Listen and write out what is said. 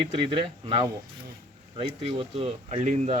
ರೈತರಿದ್ರೆ ನಾವು ರೈತರು ಇವತ್ತು ಹಳ್ಳಿಯಿಂದ.